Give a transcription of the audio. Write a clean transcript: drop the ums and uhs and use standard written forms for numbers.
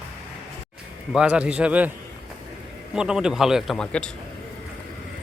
বাজার হিসাবে মোটামুটি ভালো একটা মার্কেট।